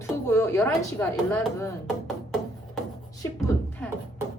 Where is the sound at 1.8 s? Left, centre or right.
Centre.